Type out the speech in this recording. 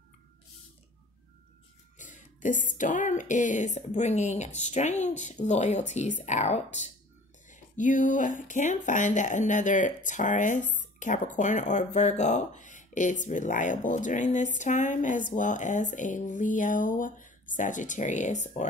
The storm is bringing strange loyalties out. You can find that another Taurus, Capricorn, or Virgo is reliable during this time, as well as a Leo, Sagittarius, or